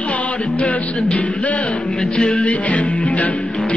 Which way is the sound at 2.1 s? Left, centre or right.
Left.